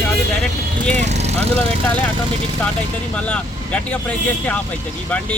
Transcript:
కాదు, డైరెక్ట్ కీయే అందులో పెట్టాలి, ఆటోమేటిక్ స్టార్ట్ అవుతుంది. మళ్ళీ గట్టిగా ప్రెస్ చేస్తే ఆఫ్ అవుతుంది. ఈ బండి.